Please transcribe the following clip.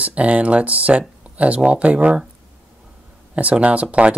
And let's set as wallpaper. And so now it's applied.